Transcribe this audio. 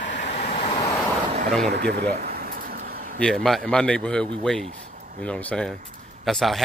I don't want to give it up. Yeah, in my neighborhood, we wave. You know what I'm saying? That's how